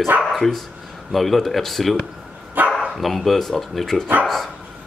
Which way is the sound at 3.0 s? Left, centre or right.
Centre.